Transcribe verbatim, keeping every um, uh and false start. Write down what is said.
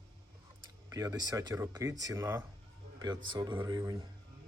п'ятдесяті роки, ціна п'ятсот гривень.